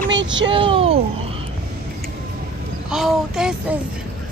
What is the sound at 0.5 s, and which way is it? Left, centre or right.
Speech, centre.